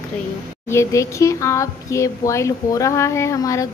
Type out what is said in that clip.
रही हूँ। ये देखें आप, ये बॉईल हो रहा है हमारा।